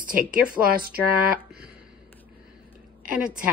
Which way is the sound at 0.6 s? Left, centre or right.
Right.